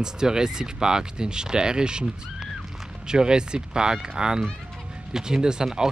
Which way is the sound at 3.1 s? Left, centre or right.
Centre.